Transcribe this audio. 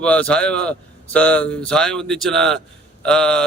సాయం అందించిన.